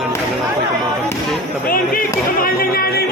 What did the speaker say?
Ganda na po ito, mga kabise. Sabay na natin.